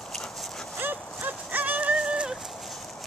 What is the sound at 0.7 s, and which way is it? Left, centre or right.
Clip-clop, right.